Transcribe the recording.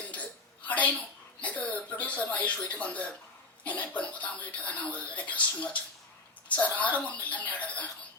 என்று அடையணும். எனக்கு ப்ரொடியூசர் மகேஷ் வீட்டுக்கு வந்து இன்வைட் பண்ணும்போது அவங்க வீட்டை தான் நான் ஒரு ரெக்வஸ்ட் வச்சேன். சார், ஆரம்பம் எல்லாமே அழகாக தான் இருக்கும்.